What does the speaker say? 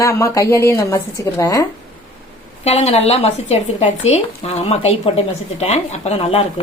அம்மா கையாலேயே நான் மசிச்சுக்கிடுவேன். கிழங்கு நல்லா மசிச்சு எடுத்துக்கிட்டாச்சு. நான் அம்மா கை போட்டு மசிச்சுட்டேன், அப்போ தான் நல்லாயிருக்கும்.